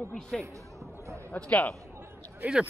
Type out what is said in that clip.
We'll be safe. Let's go. These are